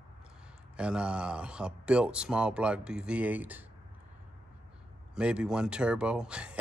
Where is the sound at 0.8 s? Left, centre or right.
Centre.